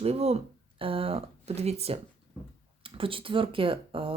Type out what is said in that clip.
Можливо, подивіться, по четверки.